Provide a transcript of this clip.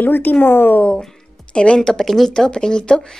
El último evento pequeñito, pequeñito.